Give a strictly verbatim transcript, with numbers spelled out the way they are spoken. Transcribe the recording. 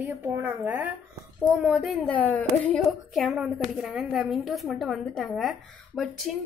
போனாங்க. போகும்போது இந்த ஐயோ கேமரா வந்து கடிக்கிறாங்க. இந்த மின்டோஸ் மட்டும் வந்துட்டாங்க. பட் சின்.